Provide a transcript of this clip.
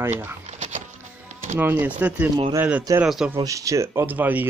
No niestety Morele teraz to właściwie odwali.